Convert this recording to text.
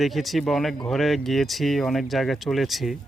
দেখেছি বা অনেক ঘরে গিয়েছি, অনেক জায়গায় চলেছি।